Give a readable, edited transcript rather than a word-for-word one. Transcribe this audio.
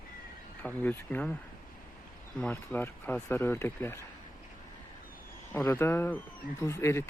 Tam gözükmüyor ama martılar, kazlar, ördekler. Orada buz.